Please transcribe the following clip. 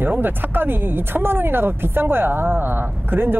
여러분들 차값이 2천만 원이나 더 비싼 거야. 그랜저.